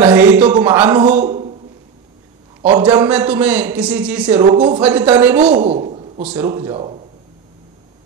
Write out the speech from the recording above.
नहीतुकुम अन्हु, और जब मैं तुम्हें किसी चीज से रोकूं, फजतनिबूहु, उससे रुक जाओ।